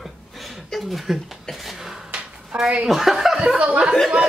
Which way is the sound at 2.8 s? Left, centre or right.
Centre.